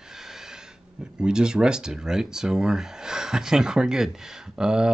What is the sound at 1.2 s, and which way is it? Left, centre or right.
Speech, centre.